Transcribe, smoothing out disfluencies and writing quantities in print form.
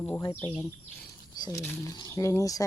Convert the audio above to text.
Buhay pa yan. So, yan. Linisan.